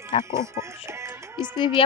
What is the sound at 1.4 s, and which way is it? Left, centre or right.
Speech, left.